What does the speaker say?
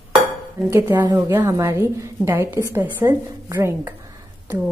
बनके तैयार हो गया हमारी diet special drink. तो।